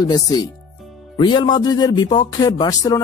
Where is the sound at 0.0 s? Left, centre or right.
Centre.